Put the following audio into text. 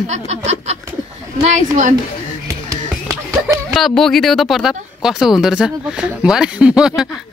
Nice one. बोकिदेऊ त प्रताप, कस्तो हुँदो रहेछ भरे।